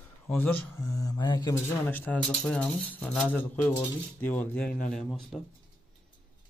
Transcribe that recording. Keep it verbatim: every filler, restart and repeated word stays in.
Hozir mayakimizni mana shu tarzda qo'yamiz. Lazerni qo'yib oldik, devor diagonaliga moslab.